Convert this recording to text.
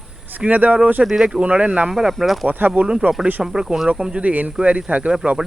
স্ক্রিনে দেওয়া রয়েছে ডিরেক্ট ওনারের নাম্বার, আপনারা কথা বলুন। প্রপার্টি সম্পর্কে কোনো রকম যদি এনকোয়ারি থাকে বা প্রপার্টি।